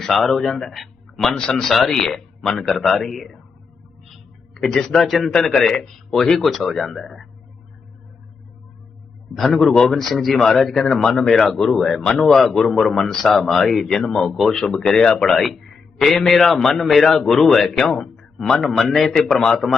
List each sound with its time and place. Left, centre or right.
0.0 s speech: centre
1.4 s speech: left
1.6 s a man's voice: centre
4.5 s a man's voice: centre
5.4 s a man's voice: centre
9.3 s a man's voice: centre
15.3 s a man's voice: centre
18.2 s a sound: centre
18.8 s speech: centre